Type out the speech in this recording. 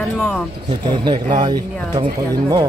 Hnute hnek lai atang pawhin maw.